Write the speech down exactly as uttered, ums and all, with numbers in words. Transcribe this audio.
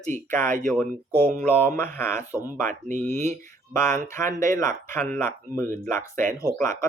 จิกายนกงล้อมหาสมบัตินี้ บางท่านได้หลักพันหลักหมื่นหลักแสนหกหลักก็